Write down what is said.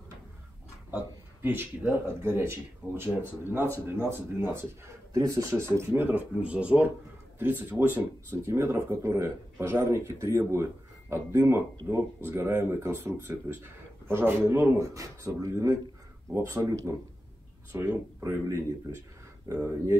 От печки, да, от горячей, получается 12, 12, 12. 36 сантиметров плюс зазор 38 сантиметров, которые пожарники требуют от дыма до сгораемой конструкции. То есть пожарные нормы соблюдены в абсолютном своем проявлении. То есть ни